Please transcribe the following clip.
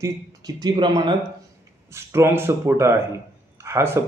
किती प्रमाणात strong support आहे हा.